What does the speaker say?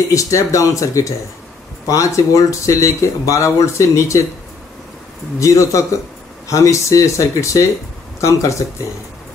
Step down circuit है, 5 volt से लेके 12 वोल्ट से नीचे 0 तक हम इस सर्किट से कम कर सकते हैं।